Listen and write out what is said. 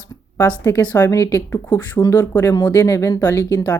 5 থেকে 6 মিনিট একটু খুব সুন্দর করে মদে নেবেন, তাহলে কিন্তু।